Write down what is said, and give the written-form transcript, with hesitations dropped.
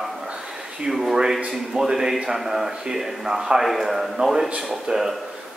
He rating moderate and a high knowledge of the